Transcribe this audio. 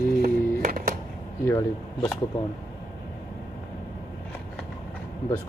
ये वाली बस्कोपान।